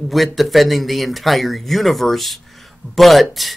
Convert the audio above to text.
with defending the entire universe, but